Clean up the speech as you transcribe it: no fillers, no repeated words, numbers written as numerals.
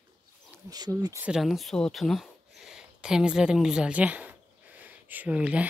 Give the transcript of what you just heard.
Şu 3 sıranın soğutunu temizledim güzelce. Şöyle.